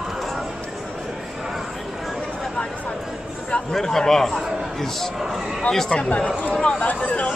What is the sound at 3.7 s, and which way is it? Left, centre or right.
A man's voice, centre.